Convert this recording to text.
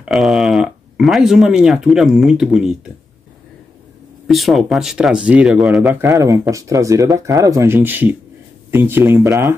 Mais uma miniatura muito bonita. Pessoal, parte traseira agora da Caravan. Parte traseira da Caravan, a gente tem que lembrar.